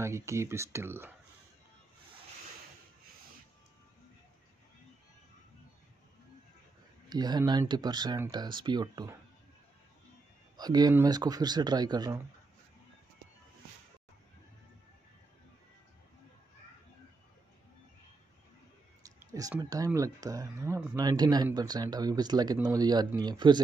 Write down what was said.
कि keep still. यह है 90% SpO2। Again मैं इसको फिर से ट्राई कर रहा हूँ। इसमें टाइम लगता है ना, 99%। अभी पिछला कितना मुझे याद नहीं है। फिर से।